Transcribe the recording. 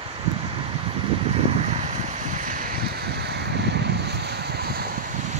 (no speech)